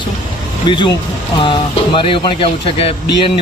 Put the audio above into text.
બીજું મારે એવું પણ કહેવું છે કે બીએન.